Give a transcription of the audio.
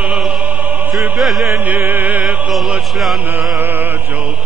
Кюбелени, къылычланы джылтыратып,